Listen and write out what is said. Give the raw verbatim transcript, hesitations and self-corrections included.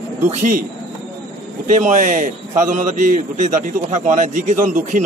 দোষী, গোটেই মই চাহ জনজাতিৰ গোটেই জাতিটোৰ কথা কোৱা নাই, যিকেইজন দোষী।